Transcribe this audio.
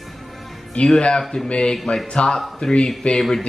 You have to make my top 3 favorite